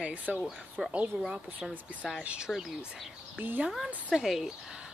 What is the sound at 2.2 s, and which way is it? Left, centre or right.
Speech, centre.